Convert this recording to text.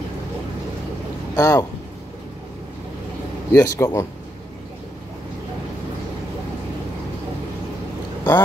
Ow. Yes, got one.